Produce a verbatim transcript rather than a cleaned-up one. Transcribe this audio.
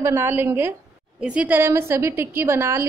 बना लेंगे। इसी तरह मैं सभी टिक्की बना ली।